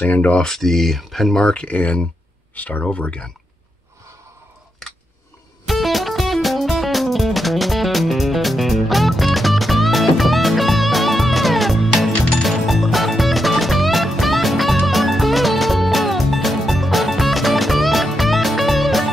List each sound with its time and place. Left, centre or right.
0.0 s speech: left
0.4 s speech: centre
1.4 s speech: left
2.8 s speech: left
5.7 s music: centre